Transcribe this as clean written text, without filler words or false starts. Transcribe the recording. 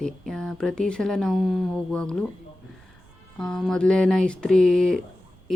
ಪ್ರತಿ ಸಲ ನಾವು ಹೋಗುವಾಗಲೂ ಮೊದಲೇನ ಇಸ್ತ್ರಿ.